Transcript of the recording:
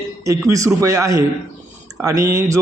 21 रुपये आहे आणि जो.